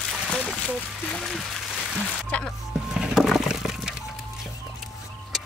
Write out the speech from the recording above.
Cak, Mak.